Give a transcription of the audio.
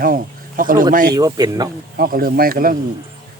เฮาก็เริ่มใหม่ ตีว่าเป็นเนาะ เฮาก็เริ่มใหม่กำลัง